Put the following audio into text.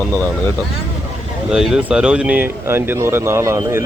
വന്നതാണ് കേട്ടോ. ഇത് സരോജിനി ആൻറ്റി എന്ന് പറയുന്ന ആളാണ്.